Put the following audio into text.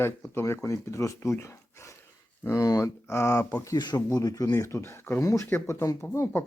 Потім як вони підростуть. От. А поки що будуть у них тут кормушки, потім, ну,